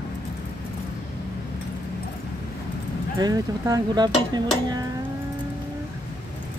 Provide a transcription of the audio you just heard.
Ayo cepetan, udah habis memorinya.